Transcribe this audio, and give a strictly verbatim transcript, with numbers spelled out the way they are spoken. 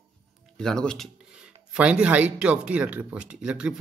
ഇതാണ് question. Find the height of the electric post. Electric.